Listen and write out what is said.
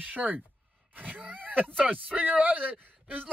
Shirt. Start swinging right there. This.